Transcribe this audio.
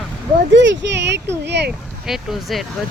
બધું છે, A to Z. A to Z.